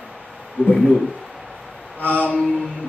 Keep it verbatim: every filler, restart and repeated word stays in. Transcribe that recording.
Gubernur. Um,